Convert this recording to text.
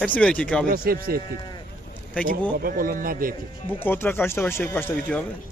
Hepsi mi erkek abi? Burası hepsi erkek. Peki bu Kabak olanlar da erkek. Bu kontra kaçta başlayıp kaçta bitiyor abi?